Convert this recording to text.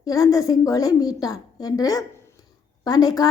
இழந்த செங்கோலை மீட்டான் என்று பண்டை.